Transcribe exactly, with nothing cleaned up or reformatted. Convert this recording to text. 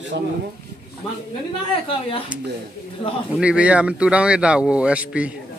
Uni beya mentu dang da wo S P.